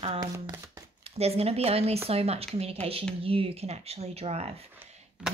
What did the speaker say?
There's going to be only so much communication you can actually drive.